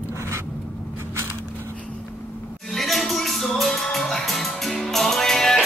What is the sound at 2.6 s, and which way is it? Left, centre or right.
Music, centre.